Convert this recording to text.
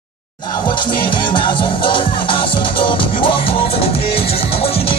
Now watch me do my azonto, azonto. You walk over the pages. Now what you do?